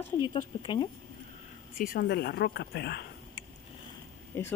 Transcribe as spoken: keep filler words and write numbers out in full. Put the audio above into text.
Hoyitos pequeños sí son de la roca, pero esos.